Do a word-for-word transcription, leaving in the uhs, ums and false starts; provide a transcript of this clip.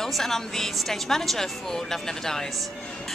And I'm the stage manager for Love Never Dies.